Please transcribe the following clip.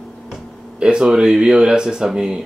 He sobrevivido gracias a mi